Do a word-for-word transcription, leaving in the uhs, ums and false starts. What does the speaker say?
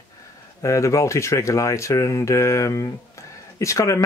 uh, the voltage regulator, and um, it's got a